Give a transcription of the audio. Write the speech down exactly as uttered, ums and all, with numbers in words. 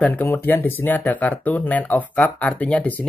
Dan kemudian di sini ada kartu Nine of Cup, artinya di sini